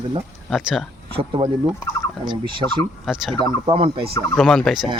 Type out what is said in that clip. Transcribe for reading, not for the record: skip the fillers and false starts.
আচ্ছা। সত্যবাদী লোক এবং বিশ্বাসী। আচ্ছা। এটা আমরা প্রমাণ পাইছি। প্রমাণ পাইছেন। হ্যাঁ।